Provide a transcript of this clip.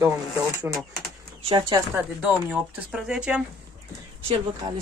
2021 și aceasta de 2018. Și el văd că are.